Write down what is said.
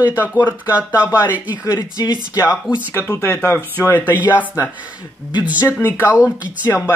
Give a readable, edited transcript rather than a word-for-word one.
Это коротко о товаре и характеристики, акустика, тут это все это ясно. Бюджетные колонки тема.